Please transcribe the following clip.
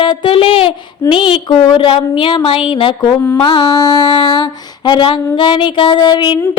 నీకు రమ్యమైన కొమ్మ, రంగని కథ వింటూ.